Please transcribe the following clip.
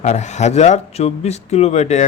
আর 1024 কিলোবাইটে।